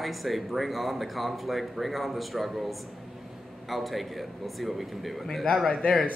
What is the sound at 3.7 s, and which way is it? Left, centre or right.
Speech, centre.